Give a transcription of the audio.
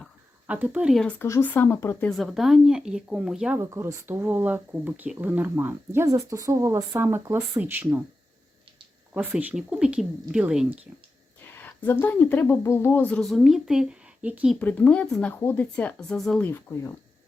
А тепер я розкажу саме про те завдання, якому я використовувала кубики Ленорман. Я застосовувала саме класичні кубики біленькі. В завданні треба було зрозуміти, який предмет знаходиться за заливкою.